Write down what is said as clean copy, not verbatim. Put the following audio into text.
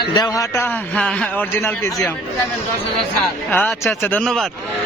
দেওহাটা, হ্যাঁ, original Friesian. আচ্ছা আচ্ছা, ধন্যবাদ।